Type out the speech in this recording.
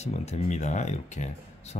하시면 됩니다. 이렇게.